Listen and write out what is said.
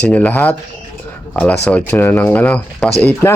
Sa inyo lahat. Alas 8 na ng ano, past 8 na.